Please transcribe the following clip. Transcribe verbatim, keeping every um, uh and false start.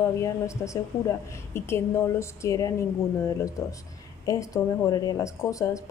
Todavía no está segura y que no los quiere a ninguno de los dos. Esto mejoraría las cosas.